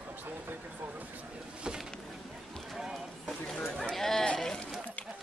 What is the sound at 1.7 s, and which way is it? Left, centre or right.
Vehicle, centre.